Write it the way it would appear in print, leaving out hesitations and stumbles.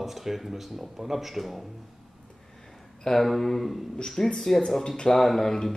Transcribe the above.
Auftreten müssen, auch bei Abstimmungen. Spielst du jetzt auf die Klarnamen, die